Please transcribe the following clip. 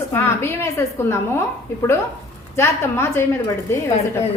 బియ్యం వేసేసుకుందాము ఇప్పుడు. జాగ్రత్తమ్మా, చేయి మీద పడుద్ది వేసేటప్పుడు.